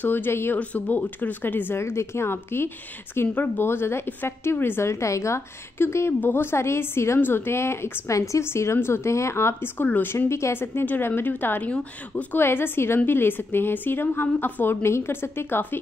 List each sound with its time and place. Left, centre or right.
0.0 s a woman's voice: left
0.6 s a woman's voice: left
10.1 s a woman's voice: left; by 12.4 s centre
12.4 s a woman's voice: left